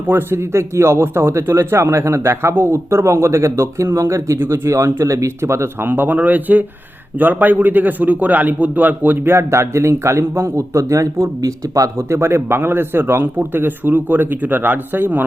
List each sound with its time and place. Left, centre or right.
0.1 s a man's voice: right
5.9 s a man's voice: right